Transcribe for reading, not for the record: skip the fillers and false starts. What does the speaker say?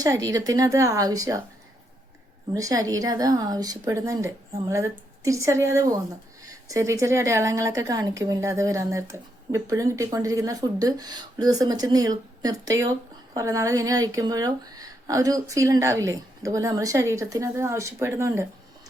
ശരീരത്തിന് അത് ആവശ്യമാണ്. നമ്മുടെ ശരീരം അത് ആവശ്യപ്പെടുന്നുണ്ട്. നമ്മളത് തിരിച്ചറിയാതെ പോകുന്നു. ചെറിയ ചെറിയ അടയാളങ്ങളൊക്കെ കാണിക്കുമില്ലാതെ വരാൻ നേരത്ത്. എപ്പോഴും കിട്ടിക്കൊണ്ടിരിക്കുന്ന ഫുഡ് ഒരു ദിവസം വെച്ച് നിർത്തുകയോ കുറേ നാൾ കഴിഞ്ഞ് കഴിക്കുമ്പോഴോ ആ ഒരു ഫീൽ ഉണ്ടാവില്ലേ? അതുപോലെ നമ്മുടെ ശരീരത്തിന് അത് ആവശ്യപ്പെടുന്നുണ്ട്.